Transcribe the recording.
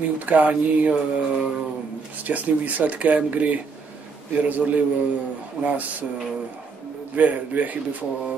Utkání s těsným výsledkem, kdy rozhodli u nás dvě chyby.